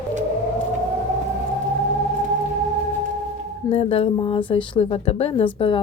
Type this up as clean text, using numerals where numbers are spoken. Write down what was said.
Не дарма зайшли в АТБ, назбирали.